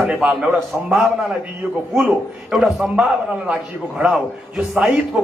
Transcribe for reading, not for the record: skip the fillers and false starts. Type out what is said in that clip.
नेपालमा एउटा सम्भावनालाई दिइएको पुल हो, एउटा सम्भावनालाई राखिएको घडा हो। यो साहित्यको।